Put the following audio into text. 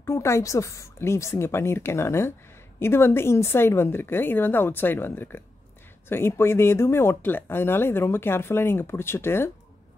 Two types of leaves இங்கே பண்ணியிருக்கேன் நான். இது வந்து இன்சைடு வந்திருக்கு, இது வந்து அவுட் சைடு வந்திருக்கு. ஸோ இப்போ இது எதுவுமே ஒட்டலை, அதனால் இது ரொம்ப கேர்ஃபுல்லாக நீங்கள் பிடிச்சிட்டு.